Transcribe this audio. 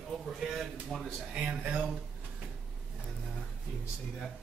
Overhead and one is a handheld, and you can see that.